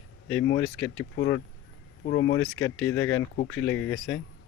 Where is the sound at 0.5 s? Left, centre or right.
Centre.